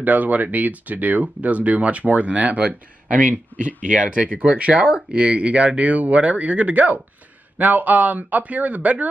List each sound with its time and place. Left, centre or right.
0.0 s speech: right